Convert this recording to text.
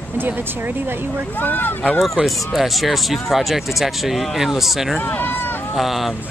And do you have a charity that you work for? I work with Sheriff's Youth Project. It's actually in La Center.